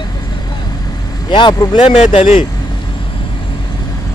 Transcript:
Yeah, o problema é dali.